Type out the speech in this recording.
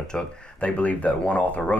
Pentateuch. They believed that one author wrote